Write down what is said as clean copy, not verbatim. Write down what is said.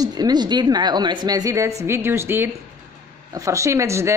من جديد مع ام عثمان زيدات، فيديو جديد، فرشيمات جداد.